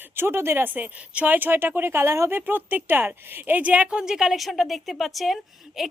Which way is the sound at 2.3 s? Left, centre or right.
Right.